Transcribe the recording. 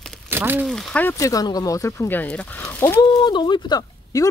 아유, 하엽 제거하는 거면 어설픈 게 아니라. 어머, 너무 이쁘다. 이걸.